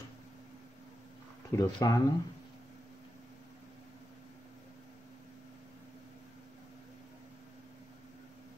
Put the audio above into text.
To the fan.